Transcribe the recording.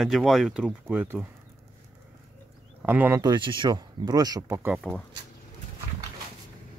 Надеваю трубку эту. А ну, Анатолич, еще брось, чтоб покапало.